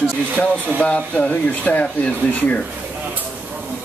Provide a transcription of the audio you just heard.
Just tell us about who your staff is this year.